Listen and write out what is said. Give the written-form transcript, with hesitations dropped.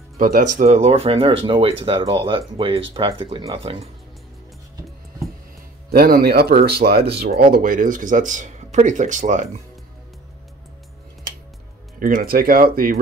But that's the lower frame. There is no weight to that at all. That weighs practically nothing. Then on the upper slide, this is where all the weight is, because that's a pretty thick slide. You're going to take out the